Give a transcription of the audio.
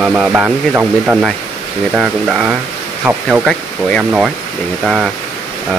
Mà bán cái dòng biến tần này thì người ta cũng đã học theo cách của em nói để người ta.